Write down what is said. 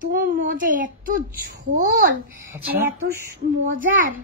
মজা, এত ঝোল আর এত মজার।